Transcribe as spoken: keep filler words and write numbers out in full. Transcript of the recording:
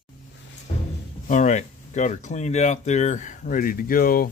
All right, got her cleaned out there, ready to go.